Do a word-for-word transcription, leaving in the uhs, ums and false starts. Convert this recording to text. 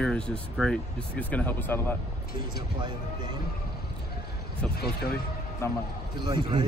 Is just great. It's, it's going to help us out a lot. He's going to play in the game. It's up to Coach Kelly, not mine.